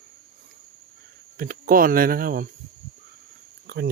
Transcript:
เป็นก้อนเลยนะครับผม ก้อน